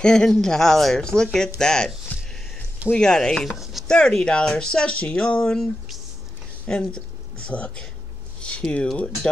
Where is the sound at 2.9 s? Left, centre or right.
Centre.